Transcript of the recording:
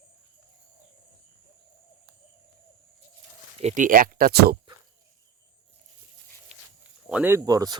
এটি একটা ছোপ, অনেক বড় ছোপ।